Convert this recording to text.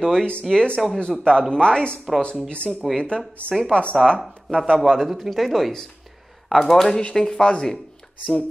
E esse é o resultado mais próximo de 50, sem passar na tabuada do 32. Agora a gente tem que fazer